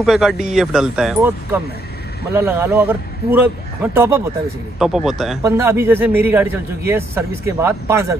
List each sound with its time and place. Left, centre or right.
0.0 s a man's voice: centre